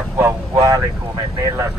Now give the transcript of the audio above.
Acqua uguale come nella.